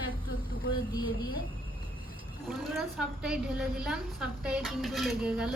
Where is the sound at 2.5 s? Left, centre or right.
Centre.